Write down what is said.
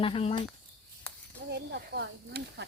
นะทางไม้ บ่เห็นดอกก่อนมันขอด